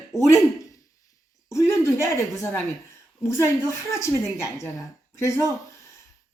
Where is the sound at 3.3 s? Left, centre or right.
Left.